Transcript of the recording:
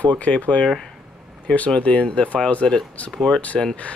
4K player. Here's some of the files that it supports, and